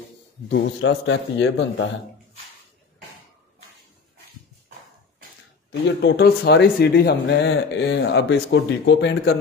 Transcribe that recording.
दूसरा स्टेप ये बनता है। तो ये टोटल सारी सीढ़ी हमने अब इसको डीको पेंट करना।